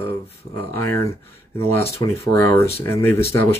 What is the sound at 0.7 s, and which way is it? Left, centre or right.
Speech, centre.